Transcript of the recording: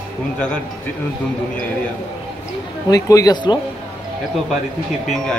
কোন জায়গা? দুনদুনিয়া এরিয়া। উনি কই গেছিল? এত বাড়ি থেকে ব্যাংকে।